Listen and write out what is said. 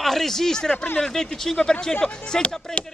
A resistere, a prendere il 25% senza prendere.